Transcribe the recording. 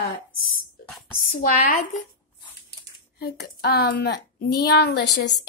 Swag, Neonlicious,